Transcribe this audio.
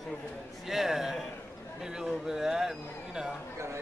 Yeah, maybe a little bit of that, and you know.